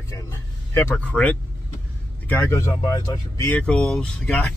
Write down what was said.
Hypocrite. The guy goes on buys electric vehicles. The guy.